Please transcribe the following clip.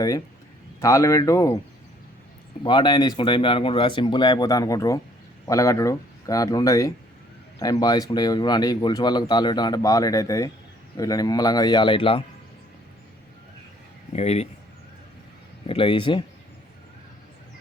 తాళ్ళు పెట్టు బాగా టైం తీసుకుంటుంది. మీరు అనుకుంటారు సింపుల్గా అయిపోతా అనుకుంటారు వలగట్టుడు, కానీ అట్లా ఉండదు, టైం బాగా తీసుకుంటే. చూడండి, ఈ గొలుసు వాళ్ళకి తాళ్ళు పెట్టాలంటే బాగా లేట్ అవుతుంది. ఇట్లా నిమ్మలంగా తీయాలి. ఇట్లా ఇది ఇట్లా తీసి.